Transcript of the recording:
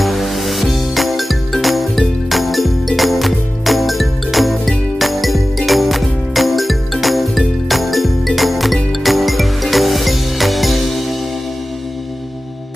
(no speech)